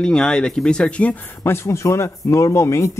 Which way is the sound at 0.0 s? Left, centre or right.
Centre.